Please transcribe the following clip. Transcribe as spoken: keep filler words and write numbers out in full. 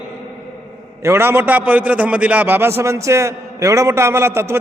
एवढा मोठा पवित्र धम्म दिला, बाबासाहेबांचे एवढं मोठं आम्हाला तत्व.